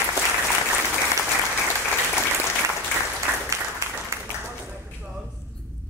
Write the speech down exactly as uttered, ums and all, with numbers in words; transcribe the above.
Microphone.